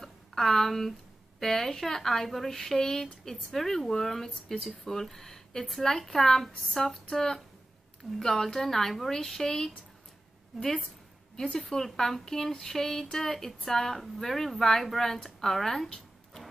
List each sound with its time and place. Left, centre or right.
0.0 s a sound: centre
1.4 s a woman's voice: centre; by 11.7 s left
11.7 s speech: centre